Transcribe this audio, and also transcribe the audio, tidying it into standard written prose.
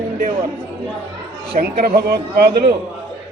ఉండేవారు. శంకర భగవత్పాదులు.